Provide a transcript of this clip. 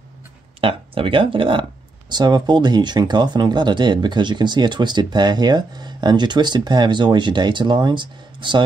Ah, there we go, look at that. So I've pulled the heatshrink off, and I'm glad I did, because you can see a twisted pair here, and your twisted pair is always your data lines. So